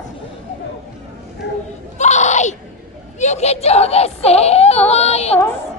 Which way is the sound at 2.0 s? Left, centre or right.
Left.